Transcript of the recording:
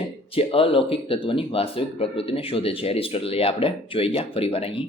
જે અલૌકિક તત્વની વાસ્તવિક પ્રકૃતિને શોધે છે. એરિસ્ટોટલ, એ આપણે જોઈ ગયા. ફરીવાર અહીં.